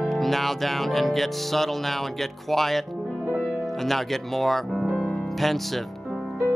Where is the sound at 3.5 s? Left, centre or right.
Centre.